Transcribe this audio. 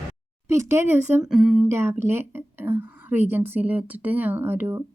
പിറ്റേ ദിവസം രാവിലെ റീജൻസിയിൽ വെച്ചിട്ട് ഞാൻ ഒരു